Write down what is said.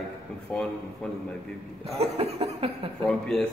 Mfon is my baby. From PS.